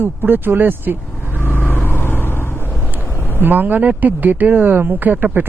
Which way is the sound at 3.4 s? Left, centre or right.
Right.